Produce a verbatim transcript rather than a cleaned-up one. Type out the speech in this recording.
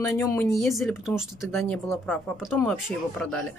На нем мы не ездили, потому что тогда не было прав. А потом мы вообще его продали.